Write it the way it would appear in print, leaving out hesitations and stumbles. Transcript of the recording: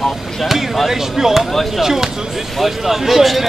2.25, 1.10, 2.30, 3.15.